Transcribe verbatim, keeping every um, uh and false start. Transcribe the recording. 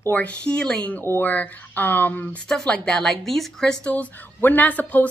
or healing or um, stuff like that. Like these crystals were not supposed